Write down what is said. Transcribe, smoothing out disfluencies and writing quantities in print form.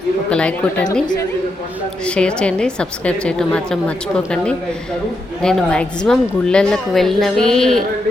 ఒక లైక్ కొట్టండి, షేర్ చేయండి, సబ్స్క్రైబ్ చేయటం మాత్రం మర్చిపోకండి. నేను మ్యాక్సిమం గుళ్ళకు వెళ్ళినవి.